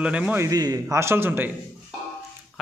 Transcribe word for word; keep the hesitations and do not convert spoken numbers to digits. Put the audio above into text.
ఇది హాస్టల్స్ ఉంటాయి.